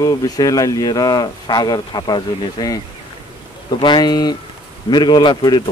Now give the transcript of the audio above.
विषयलाई लिएर सागर थापाज्यूले चाहिँ तपाईँ मृगौला पीडित।